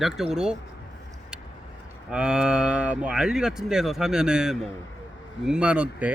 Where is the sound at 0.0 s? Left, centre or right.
Centre.